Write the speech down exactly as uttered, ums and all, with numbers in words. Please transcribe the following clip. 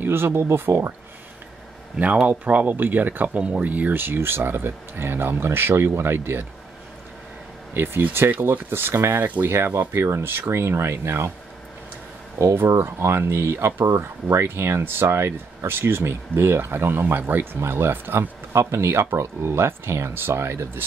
Usable before. Now I'll probably get a couple more years use out of it, and I'm gonna show you what I did. If you take a look at the schematic we have up here on the screen right now, over on the upper right hand side, or excuse me, bleh, I don't know my right from my left, I'm up in the upper left hand side of the